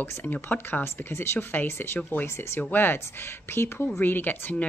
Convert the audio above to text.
And your podcast, because it's your face, it's your voice, it's your words. People really get to know